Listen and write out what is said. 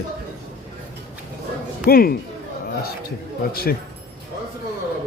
쿵! 아, 17. 그렇지.